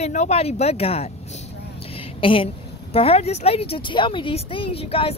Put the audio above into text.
Been nobody but God. And for her, this lady to tell me these things, you guys,